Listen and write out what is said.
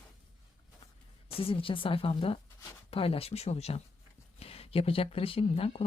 Sizin için sayfamda paylaşmış olacağım. Yapacakları şimdiden kolay.